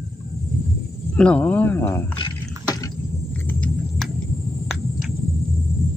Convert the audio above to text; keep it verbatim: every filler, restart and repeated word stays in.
Nó.